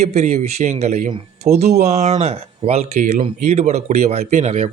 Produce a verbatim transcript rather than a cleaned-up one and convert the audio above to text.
பெரிய விஷயங்களையும் பொதுவான வாழ்க்கையிலும் ஈடுபடக்கூடிய வாய்ப்பை நிறைய.